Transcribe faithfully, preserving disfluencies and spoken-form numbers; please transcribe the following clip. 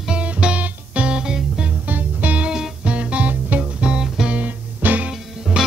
(no speech)